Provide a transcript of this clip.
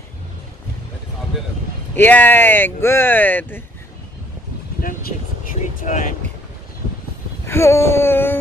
Yeah, good. Them chicks 3 times. Oh.